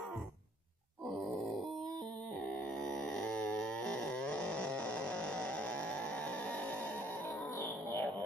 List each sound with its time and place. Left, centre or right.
1.0 s grunt: centre
2.5 s a sound: centre
7.5 s music: left